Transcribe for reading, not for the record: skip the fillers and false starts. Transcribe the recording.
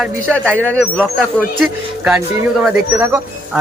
বিষয়, তাই জন্য আমি ব্লগটা করছি। কন্টিনিউ তোমরা দেখতে থাকো।